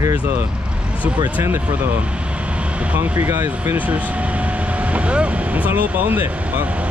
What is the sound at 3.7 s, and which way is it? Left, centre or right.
Speech, right.